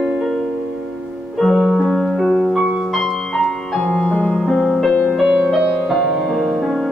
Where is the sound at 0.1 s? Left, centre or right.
Centre.